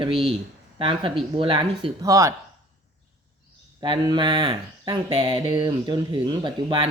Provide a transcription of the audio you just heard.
ตรี ตามคติโบราณที่สืบทอด กันมาตั้งแต่เดิมจนถึงปัจจุบัน